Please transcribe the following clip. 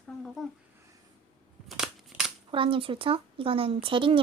그런 거고. 보라님 출처. 이거는 제리님.